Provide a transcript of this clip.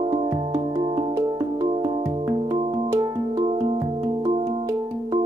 (no speech)